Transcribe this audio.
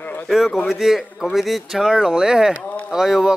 Yo committee changar long le he. Aka yoba.